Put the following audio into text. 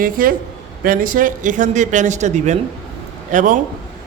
মেখে প্যানিশে এখান দিয়ে প্যানিশটা দিবেন এবং।